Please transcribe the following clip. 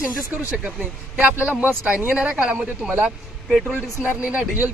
Changes करू शकत नाही. हे आपल्याला मस्ट आहे. आणि येणाऱ्या काळामध्ये तुम्हाला पेट्रोल दिसणार नाही ना डिझेल.